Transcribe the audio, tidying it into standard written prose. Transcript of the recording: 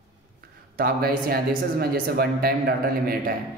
तो आप गाइस यहाँ देख सकते हैं जैसे one time data limit है।